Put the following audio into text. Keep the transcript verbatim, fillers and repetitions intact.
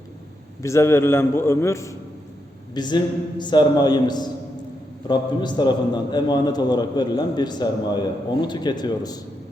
Bize verilen bu ömür bizim sermayemiz. Rabbimiz tarafından emanet olarak verilen bir sermaye. Onu tüketiyoruz.